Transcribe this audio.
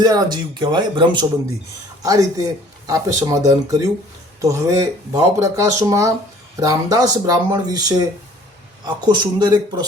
જીવ કહેવાય બ્રહ્મ સંબંધી. આ રીતે આપે સમાધાન કર્યું. તો હવે ભાવપ્રકાશમાં રામદાસ બ્રાહ્મણ વિશે આખો સુંદર એક પ્રસંગ.